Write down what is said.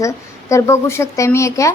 तर बघू शकता मी एका.